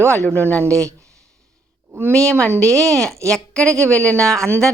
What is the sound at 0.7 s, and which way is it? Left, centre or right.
Speech, right.